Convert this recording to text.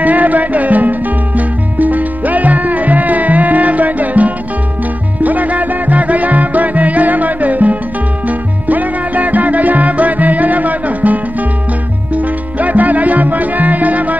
Bane. Ya ya bane. Managala kaga ya bane ya ya bane. Managala kaga ya bane ya ya bane. Ya kala ya bane ya ya.